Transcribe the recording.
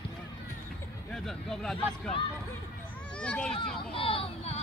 1, dobra, deska. Pogodzi.